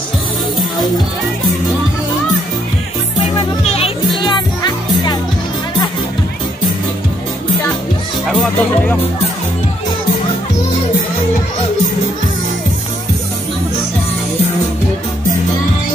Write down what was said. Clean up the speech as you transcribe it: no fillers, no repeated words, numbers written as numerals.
Ako ato sa iyo.